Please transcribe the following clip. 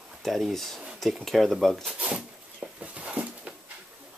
Daddy's taking care of the bugs.